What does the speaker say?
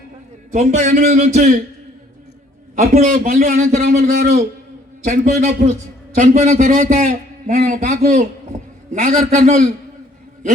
98 నుంచి అప్పుడు మల్లు అనంతరాములు గారు చనిపోయిన తర్వాత మాకు నాగర్ కర్నూలు.